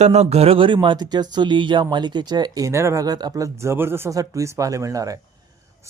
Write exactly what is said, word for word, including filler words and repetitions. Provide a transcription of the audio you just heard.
मित्रांनो, घरोघरी मातीच्या चुली या मालिकेच्या येणाऱ्या भागात आपला जबरदस्त असा ट्विस्ट पाहायला मिळणार आहे.